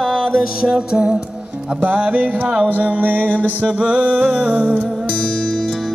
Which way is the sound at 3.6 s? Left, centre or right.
Right.